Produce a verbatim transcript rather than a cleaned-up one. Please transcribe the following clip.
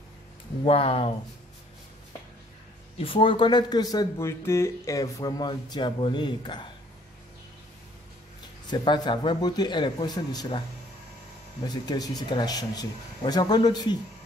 Waouh! Il faut reconnaître que cette beauté est vraiment diabolique. C'est pas sa vraie beauté, elle est consciente de cela. Mais ce qu'elle suit, c'est qu'elle a changé. Voici encore une autre fille.